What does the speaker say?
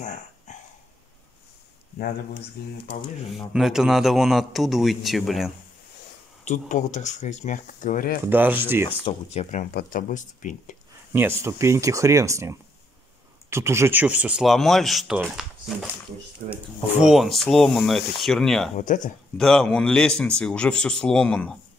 Надо бы взглянуть поближе, но это надо вон оттуда уйти, блин. Тут пол, так сказать, мягко говоря. Подожди. Стоп, у тебя прям под тобой ступеньки. Нет, ступеньки хрен с ним. Тут уже что, все сломали, что ли? В смысле, хочешь сказать, тут было... Вон, сломана эта херня. Вот это? Да, вон лестница, и уже все сломано.